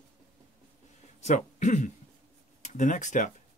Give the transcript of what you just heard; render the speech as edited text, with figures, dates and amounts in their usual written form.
So the next step